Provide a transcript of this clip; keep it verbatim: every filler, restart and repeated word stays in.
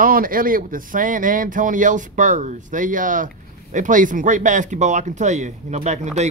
Sean Elliott with the San Antonio Spurs. They uh they played some great basketball, I can tell you. You know, back in the day.